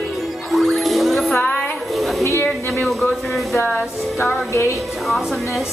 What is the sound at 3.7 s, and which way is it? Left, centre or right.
Music, left.